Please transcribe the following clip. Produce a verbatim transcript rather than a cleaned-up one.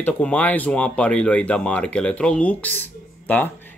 Com mais um aparelho aí da marca Electrolux, tá?